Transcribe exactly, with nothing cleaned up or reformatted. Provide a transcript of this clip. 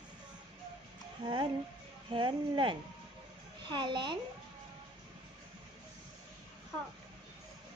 Hel Helen. Helen. Ho-